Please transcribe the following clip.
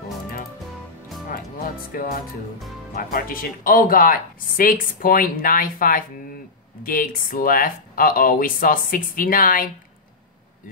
Oh no. Alright, let's go on to my partition. Oh god, 6.95 gigs left. Uh-oh, we saw 69.